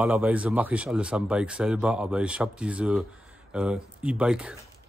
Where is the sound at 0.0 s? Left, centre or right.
Centre.